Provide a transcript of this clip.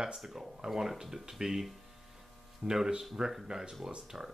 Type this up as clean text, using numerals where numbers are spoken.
That's the goal. I want it to be noticed, recognizable as the TARDIS.